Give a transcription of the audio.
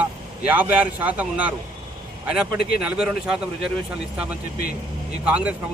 56% ఉన్నారు. అయినప్పటికీ 42% రిజర్వేషన్లు ఇస్తామని చెప్పి ఈ కాంగ్రెస్ ప్రభుత్వం.